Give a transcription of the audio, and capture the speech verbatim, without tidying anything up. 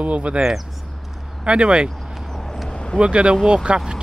Over there. Anyway, we're gonna walk up.